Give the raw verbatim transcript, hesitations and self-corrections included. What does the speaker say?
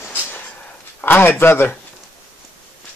I had rather.